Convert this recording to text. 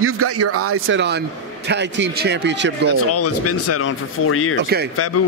You've got your eyes set on tag team championship gold. That's all it's been set on for 4 years. Okay. Fabou